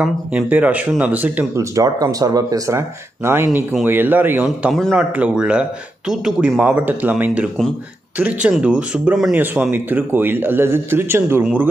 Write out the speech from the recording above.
என் பேர் அஸ்வின். நான் visittemples.com சார்பாக பேசுகிறேன். நான் இன்றைக்கி உங்கள் எல்லாரையும் தமிழ்நாட்டில் உள்ள தூத்துக்குடி மாவட்டத்தில் அமைந்திருக்கும் திருச்செந்தூர் சுப்பிரமணிய சுவாமி திருக்கோயில் அல்லது திருச்செந்தூர்.